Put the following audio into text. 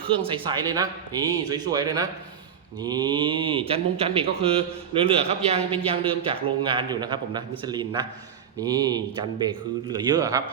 เครื่องใสๆเลยนะ นี่สวยๆเลยนะ นี่จานบงจานเบรกก็คือเหลือๆครับยางเป็นยางเดิมจากโรงงานอยู่นะครับผมนะมิชลินนะ นี่จานเบรกคือเหลือเยอะครับ